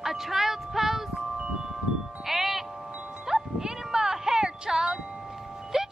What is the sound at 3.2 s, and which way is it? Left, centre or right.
Music, centre.